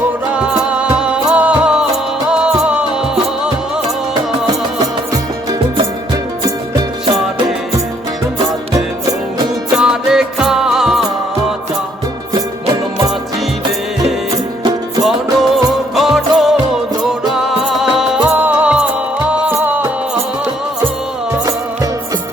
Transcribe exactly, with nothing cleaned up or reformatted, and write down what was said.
সাড়ে তিন হাত নৌকারে খাঁচা, মন মাঝি রে ঘন ঘন দোরা।